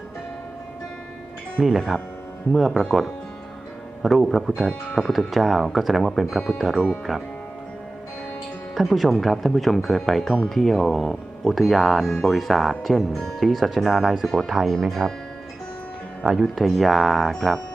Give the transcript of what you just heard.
นี่แหละครับ เมื่อปรากฏ รูปพระพุทธเจ้าก็แสดงว่าเป็นพระพุทธรูปครับ ท่านผู้ชมครับ ท่านผู้ชมเคยไปท่องเที่ยวอุทยานบริษัทเช่นศรีสัชนาลัยสุโขทัยไหมครับ อยุธยาครับ